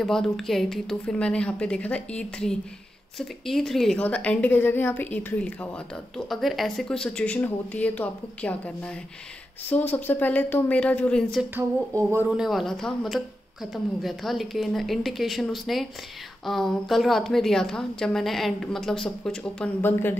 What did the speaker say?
बाद उठ के आई थी तो फिर मैंने यहाँ पे देखा था E3, सिर्फ E3 लिखा हुआ था, एंड की जगह यहाँ पे E3 लिखा हुआ था। तो अगर ऐसे कोई सिचुएशन होती है तो आपको क्या करना है। सबसे पहले तो मेरा जो रिंसेट था वो ओवर होने वाला था, मतलब ख़त्म हो गया था, लेकिन इंडिकेशन उसने कल रात में दिया था जब मैंने एंड मतलब सब कुछ ओपन बंद कर।